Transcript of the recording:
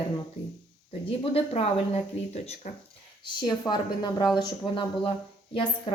Тоді буде правильна квіточка. Ще фарби набрала, щоб вона була яскрава.